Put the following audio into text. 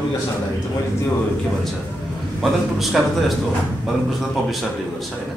विकासलाई त मैले त्यो के भन्छ, मदन पुरस्कार त यस्तो हो, मदन पुरस्कार पब्लिसरले गर्छ होइन।